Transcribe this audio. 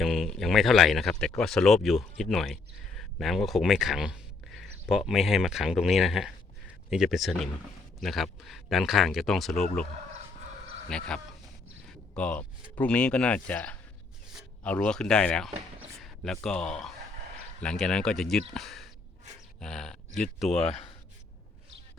ยังไม่เท่าไหร่นะครับ แต่ก็ slope อยู่นิดหน่อย น้ำก็คงไม่ขัง เพราะไม่ให้มาขังตรงนี้นะฮะ นี่จะเป็นสนิมนะครับ ด้านข้างจะต้อง slope ลง นะครับ ก็พรุ่งนี้ก็น่าจะ เอารั้วขึ้นได้แล้ว แล้วก็ หลังจากนั้นก็จะยึด ตัว